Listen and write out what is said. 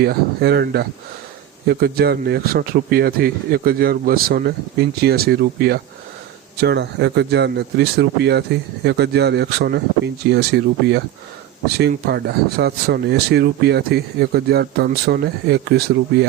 એરંડા 1061 રૂપિયાથી 1285 રૂપિયા. ચણા 1030 રૂપિયાથી 1185 રૂપિયા. સિંગફાડા 780 રૂપિયાથી 1321 રૂપિયા.